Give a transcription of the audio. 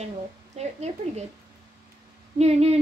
General. They're pretty good. No.